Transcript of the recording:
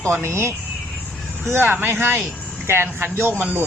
ตัวนี้ เพื่อไม่ให้แกนคันโยกมันหลุด